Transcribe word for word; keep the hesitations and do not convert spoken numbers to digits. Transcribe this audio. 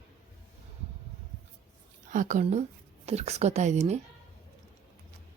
ಹಾಕ್ಕೊಂಡು ತಿರ್ಗಿಸ್ಕೊತಾ ಇದ್ದೀನಿ.